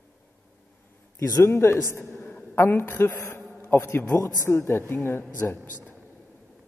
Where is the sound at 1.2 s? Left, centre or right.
Left.